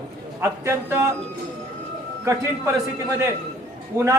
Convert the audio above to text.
अत्यंत कठीण परिस्थितीमध्ये उन्हात.